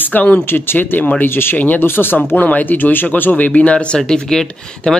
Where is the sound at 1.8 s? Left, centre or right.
Left.